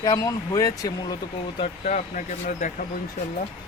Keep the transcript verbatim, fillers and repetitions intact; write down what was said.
কেমন হয়েছে মূলত কবুতরটা আপনাকে আমরা দেখাবো ইনশাল্লাহ।